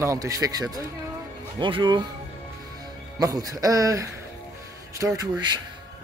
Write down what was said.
De hand is, fix het. Bonjour. Maar goed, Star Tours.